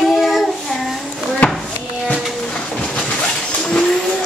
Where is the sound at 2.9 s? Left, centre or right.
Left.